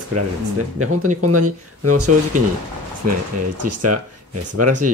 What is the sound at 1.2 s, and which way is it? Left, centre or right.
Speech, right.